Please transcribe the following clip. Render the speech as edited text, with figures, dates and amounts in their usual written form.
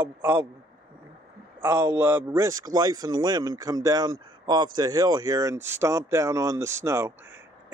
I'll risk life and limb and come down off the hill here and stomp down on the snow.